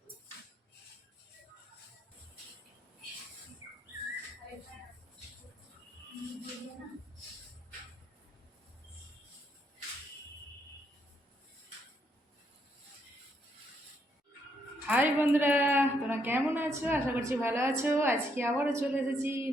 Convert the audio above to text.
High বন্ধুরা, তোমরা কেমন আছো? আশা করছি ভালো আছো। আজকে আবারও চলে এসেছি।